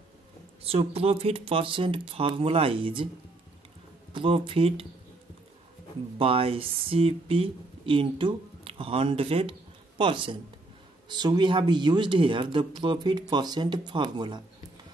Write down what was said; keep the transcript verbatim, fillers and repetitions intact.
So profit percent formula is profit by C P into hundred percent. So we have used here the profit percent formula.